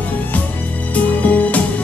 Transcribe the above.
(no speech)